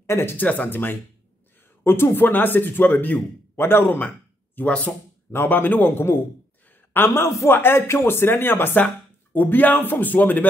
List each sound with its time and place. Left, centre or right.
0.0 s speech: left
0.4 s speech: left
4.6 s speech: left
5.3 s a man's voice: left